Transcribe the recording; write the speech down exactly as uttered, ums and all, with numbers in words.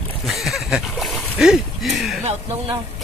May outlaw na.